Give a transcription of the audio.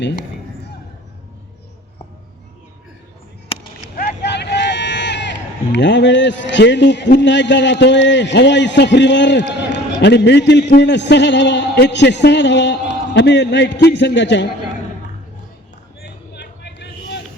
यावेळेस चेंडू पुन्हा एकदा जातोय हवाई सफरीवर आणि मिळतील पूर्ण 6 धावा. 106 धावा अमेय नाईट किंग संघाच्या.